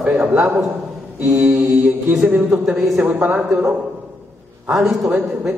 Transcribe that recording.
Hablamos y en 15 minutos usted me dice, voy para adelante o no. Ah, listo, vente, vente.